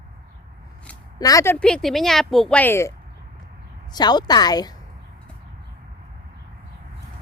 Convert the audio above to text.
หนาวจนพริกที่แม่ย่าปลูกไว้ เฉาตาย